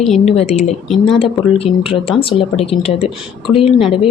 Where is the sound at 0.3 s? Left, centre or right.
Left.